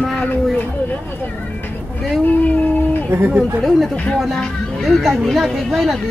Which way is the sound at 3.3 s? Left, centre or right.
Centre.